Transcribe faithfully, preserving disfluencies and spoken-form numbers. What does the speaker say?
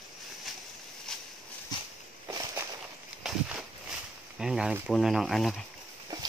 Ayan, daming puno ng ano.